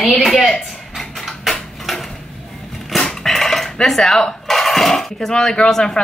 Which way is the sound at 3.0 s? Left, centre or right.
Centre.